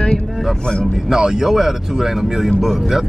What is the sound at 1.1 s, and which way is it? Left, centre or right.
Speech, right.